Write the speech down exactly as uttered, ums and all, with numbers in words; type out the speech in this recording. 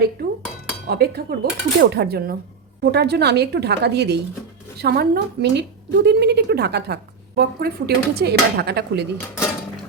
একটু অপেক্ষা করব ফুটে ওঠার জন্য। ফোটার জন্য আমি একটু ঢাকা দিয়ে দিই, সামান্য মিনিট দু তিন মিনিট একটু ঢাকা থাক। বক করে ফুটে উঠেছে, এবার ঢাকাটা খুলে দিই।